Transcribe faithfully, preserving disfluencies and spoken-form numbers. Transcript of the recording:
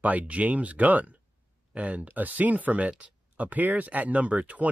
by James Gunn, and a scene from it appears at number